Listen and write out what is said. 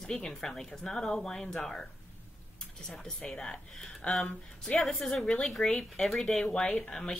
Vegan friendly, because not all wines are. Just have to say that. So yeah, this is a really great everyday white. I'm a